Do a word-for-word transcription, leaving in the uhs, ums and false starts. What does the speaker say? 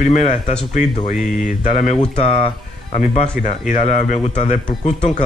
Primera, estar suscrito y darle a me gusta a mi página y darle a me gusta a Deadpool Custom.